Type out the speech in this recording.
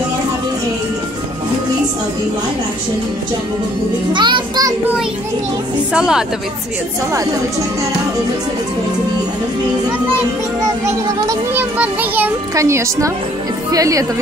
Салатовый цвет, салатовый. Конечно, это фиолетовый.